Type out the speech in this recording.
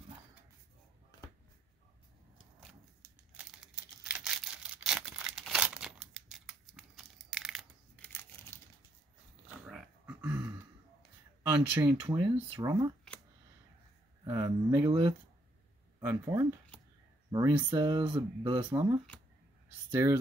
Alright. Unchained Twins, Rama. Megalith Unformed. Marine Says Bilis Lama. Stairs.